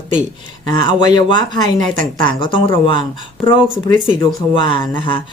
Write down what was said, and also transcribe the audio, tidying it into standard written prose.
ตินะคะอวัยวะภายในต่างๆ ก็ต้องระวังโรคสุภริตสีดวงทวารนะคะ